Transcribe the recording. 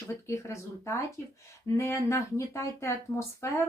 Швидких результатів, не нагнітайте атмосферу.